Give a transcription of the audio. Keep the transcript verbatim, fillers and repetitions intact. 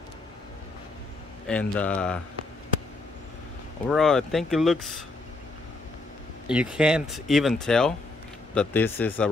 And uh, overall, I think it looks, you can't even tell that this is a